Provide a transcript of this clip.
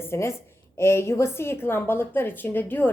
Yuvası yıkılan balıklar için de diyor.